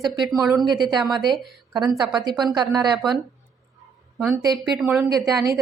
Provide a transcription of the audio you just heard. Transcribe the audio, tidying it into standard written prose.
पीठ मळून घेते त्यामध्ये, कारण चपाती पण करणार आहे आपण, म्हणून ते पीठ मळून घेते आणि.